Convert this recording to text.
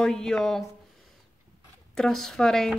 Foglio trasparente.